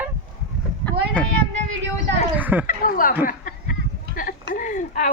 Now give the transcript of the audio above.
કોઈ નહીં, અમને વિડીયો ઉતારો.